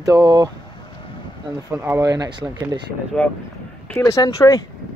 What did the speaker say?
Door and the front alloy in excellent condition as well. Keyless entry.